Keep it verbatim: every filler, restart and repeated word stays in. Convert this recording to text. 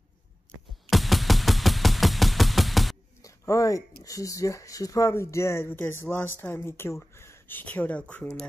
Alright, she's yeah, she's probably dead because last time he killed, she killed our crew member.